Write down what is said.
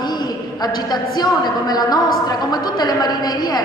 Di agitazione come la nostra, come tutte le marinerie.